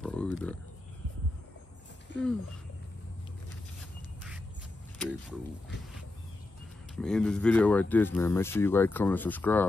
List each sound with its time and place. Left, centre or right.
0.0 s a sound: centre
2.1 s speech: left
7.0 s speech: centre